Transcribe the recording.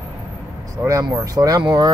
Slow down more, slow down more.